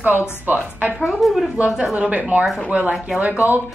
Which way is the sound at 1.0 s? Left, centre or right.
Centre.